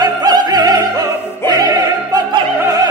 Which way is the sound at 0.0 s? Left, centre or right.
Right.